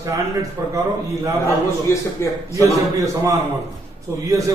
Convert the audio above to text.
Standards ప్రకారం ఈ lab almost USFDA. USFDA సమానం. So USA.